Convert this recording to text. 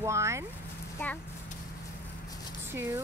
1, 2.